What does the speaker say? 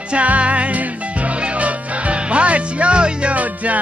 Time. Why, it's yo-yo time.